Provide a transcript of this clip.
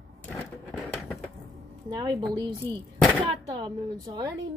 Now he believes he got the moonsault, and he